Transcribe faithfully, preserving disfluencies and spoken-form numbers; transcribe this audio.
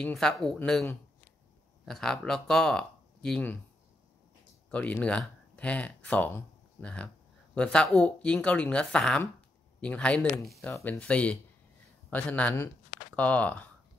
ยิงซาอุหนึ่ง นะครับ แล้วก็ยิง เกาหลีเหนือแค่สองนะครับ ส่วนซาอุยิงเกาหลีเหนือสามยิงไทยหนึ่งก็เป็นสี่ เพราะฉะนั้นก็